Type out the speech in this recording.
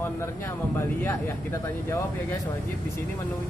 Ownernya sama Mbak Lia ya, kita tanya jawab ya guys, wajib di sini menu.